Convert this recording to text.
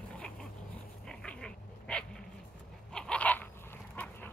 (no speech)